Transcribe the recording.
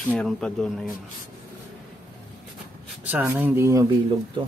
Meron pa doon na yun. Sana hindi nyo bilog to.